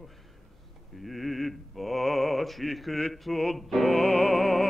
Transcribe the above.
I baci che t'ho dato.